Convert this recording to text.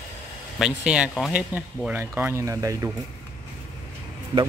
Bánh xe có hết nhé, bộ này coi như là đầy đủ. Động.